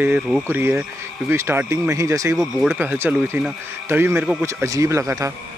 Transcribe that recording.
रोक रही है, क्योंकि स्टार्टिंग में ही जैसे ही वो बोर्ड पे हलचल हुई थी ना, तभी मेरे को कुछ अजीब लगा था।